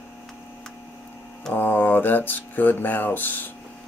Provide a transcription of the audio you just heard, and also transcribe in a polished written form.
Oh, that's good mouse.